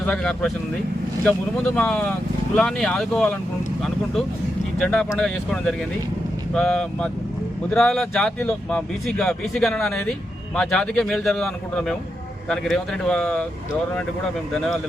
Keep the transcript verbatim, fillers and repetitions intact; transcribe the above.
శాఖ కార్పొరేషన్ ఉంది. ఇంకా మునుముందు మా కులాన్ని ఆదుకోవాలనుకు అనుకుంటూ ఈ జెండా పండుగ చేసుకోవడం జరిగింది. ఆ, మా ముదిరాజుల జాతిలో మా బీసీ బీసీ గణన అనేది మా జాతికే మేలు జరుగుతుంది అనుకుంటున్నాం మేము. దానికి రేవంత్ రెడ్డి వా- గవర్నమెంట్ కూడా మేము ధన్యవాదాలు.